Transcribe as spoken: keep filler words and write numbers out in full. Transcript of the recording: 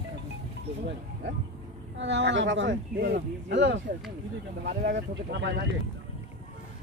Hello.